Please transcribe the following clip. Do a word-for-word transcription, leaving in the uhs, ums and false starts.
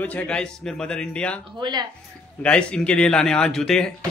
है गाइस मेरे mother India. Guys इनके लिए लाने आज जूते।